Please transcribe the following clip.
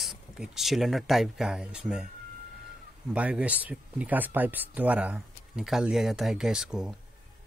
एक cylinder type का है, इसमें बायोगैस निकास पाइप द्वारा निकाल लिया जाता है गैस को।